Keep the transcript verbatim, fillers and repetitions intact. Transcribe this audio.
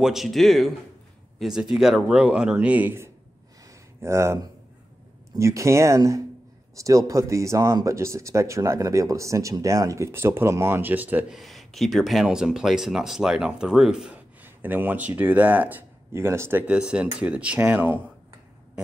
What you do is if you got a row underneath, um, you can still put these on, but just expect you're not gonna be able to cinch them down. You could still put them on just to keep your panels in place and not sliding off the roof. And then once you do that, you're gonna stick this into the channel.